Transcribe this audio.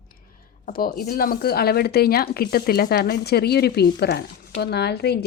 അപ്പോൾ ഇതിൽ നമുക്ക് അളവെടുത്ത് കഴിഞ്ഞാൽ കിട്ടത്തില്ല, കാരണം ഇത് ചെറിയൊരു പേപ്പറാണ്. അപ്പോൾ 4.5 ഇഞ്ച്.